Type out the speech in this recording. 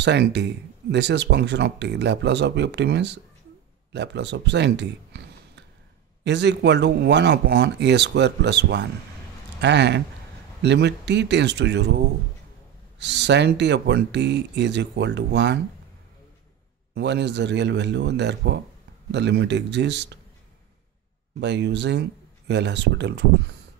Sin t. This is function of t. Laplace of ft means Laplace of sin t is equal to 1 upon a square plus 1, and limit t tends to 0, sin t upon t is equal to 1. 1 is the real value, therefore the limit exists by using L'Hospital rule.